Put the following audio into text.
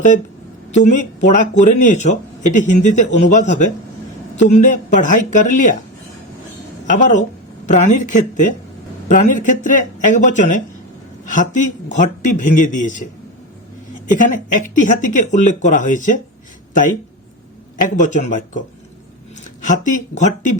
অতএব তুমি পড়া করে নিয়েছ, এটি হিন্দিতে অনুবাদ হবে তুমনে পড়াই কর লিয়া। আবারও প্রাণীর ক্ষেত্রে এক বচনে হাতি ঘরটি ভেঙে দিয়েছে। এখানে একটি হাতিকে উল্লেখ করা হয়েছে, তাই এক বচন বাক্য। হাতি ঘরটি।